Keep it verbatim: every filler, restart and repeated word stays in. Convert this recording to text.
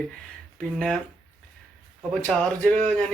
പിന്നെ അപ്പോൾ ചാർജർ ഞാൻ.